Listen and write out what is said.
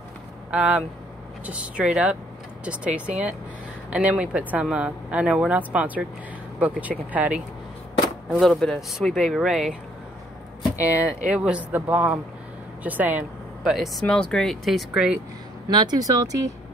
Just straight up, just tasting it. And then we put some, I know we're not sponsored, Boca Chicken Patty, a little bit of Sweet Baby Ray, and it was the bomb, just saying. But it smells great, tastes great, not too salty.